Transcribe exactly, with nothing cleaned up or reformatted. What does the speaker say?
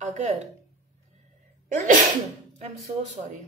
अगर I am so sorry.